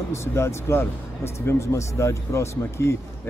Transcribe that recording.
Cidades, claro, nós tivemos uma cidade próxima aqui,